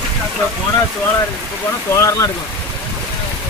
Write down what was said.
இப்போ போனால் சோலார்லாம் இருக்கும்.